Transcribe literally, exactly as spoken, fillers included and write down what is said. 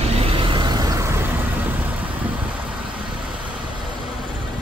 (no speech)